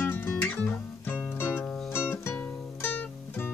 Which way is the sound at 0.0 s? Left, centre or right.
Left.